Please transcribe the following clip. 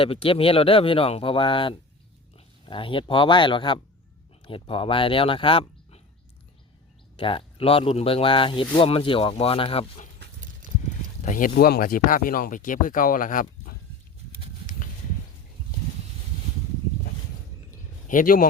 ไปเก็บเห็ดแล้วเด้อพี่น้องเพราะว่า เห็ดเพาะไว้แล้วครับ เห็ดเพาะไว้แล้วนะครับ ก็รอลุ้นเบิ่งว่าเห็ดร่วมมันสิออกบ่นะครับ ถ้าเห็ดร่วมก็สิพาพี่น้องไปเก็บคือเก่าล่ะครับ เห็ดอยู่หมอง